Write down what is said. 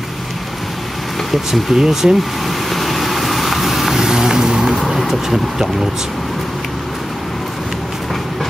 Get some beers in and head up to the McDonald's.